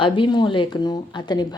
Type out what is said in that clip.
అబీమెలెకును అతని.